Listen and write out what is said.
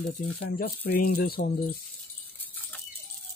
The things I'm just spraying this on this.